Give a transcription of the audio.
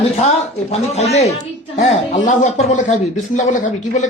পানি খা, এই পানি খাইলে, হ্যাঁ, আল্লাহু আকবার বলে খাবি, বিসমিল্লাহ বলে খাবি, কি বলে?